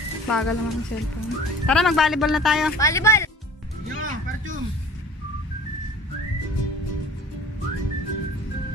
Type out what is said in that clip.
Bagal naman ang cellphone. Tara, mag-volleyball na tayo. Volleyball! Yo, Parchum.